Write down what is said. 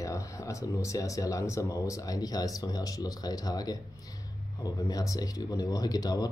Ja, also nur sehr, sehr langsam aus. Eigentlich heißt es vom Hersteller 3 Tage, aber bei mir hat es echt über eine Woche gedauert.